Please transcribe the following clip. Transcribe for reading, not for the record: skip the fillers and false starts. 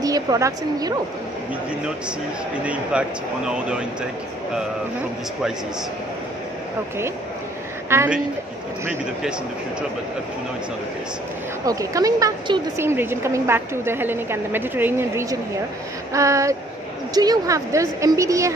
Products in Europe? We did not see any impact on our order intake from this crisis. Okay. And it may be the case in the future, but up to now it's not the case. Okay, coming back to the same region, coming back to the Hellenic and the Mediterranean region here, do you have, does MBDA